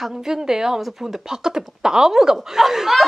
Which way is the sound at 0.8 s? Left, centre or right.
Centre.